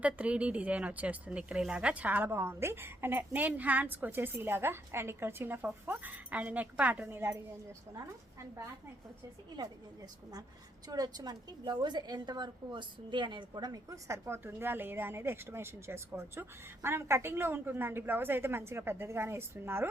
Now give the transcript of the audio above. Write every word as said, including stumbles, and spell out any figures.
Three D design వచ్చేస్తుంది ఇక్కడ ఇలాగా, చాలా బాగుంది. అండ్ నేను హ్యాండ్స్కి వచ్చేసి ఇలాగా, అండ్ ఇక్కడ చిన్న puff and neck pattern ఇలా డిజైన్ చేసుకున్నాను. And back neck వచ్చేసి ఇలా డిజైన్ చేసుకున్నాను. చూడొచ్చు, మనకి బ్లౌజ్ ఎంతవరకు వస్తుంది అనేది కూడా మీకు సరిపోతుందా లేదా అనేది ఎస్టిమేషన్ చేసుకోవచ్చు. మనం కటింగ్లో ఉంటుందండి. బ్లౌజ్ అయితే మంచిగా పెద్దదిగానే ఇస్తున్నారు.